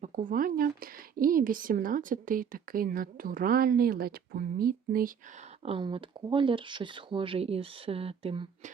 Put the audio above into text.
Пакування. І 18-й такий натуральний, ледь помітний от колір, щось схожий із тим.